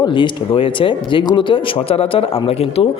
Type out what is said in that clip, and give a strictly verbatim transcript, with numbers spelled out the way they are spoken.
List রয়েছে, যেগুলোতে সচরাচর আমরা কিন্তু।